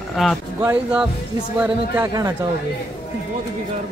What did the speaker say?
Guys, आप इस बारे में क्या कहना चाहोगे? बहुत बेकार।